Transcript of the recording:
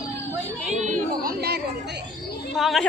अगाडि।